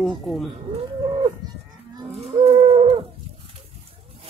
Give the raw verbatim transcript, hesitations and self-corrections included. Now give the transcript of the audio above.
Komen.